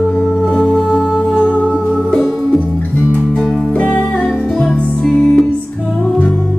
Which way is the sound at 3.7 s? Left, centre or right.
Left.